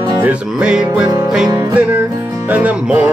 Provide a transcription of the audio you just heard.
is made with paint thinner, and the more.